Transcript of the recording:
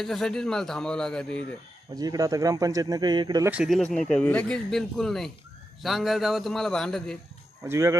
त्याच्यासाठीच मला थांबावं लागत इथे. म्हणजे इकडं आता ग्रामपंचायतने काही इकडं लक्ष दिलंच नाही काय विहिरीकडे? लगेच बिलकुल नाही. सांगायला जावं तुम्हाला भांडत येत. म्हणजे वेगळा.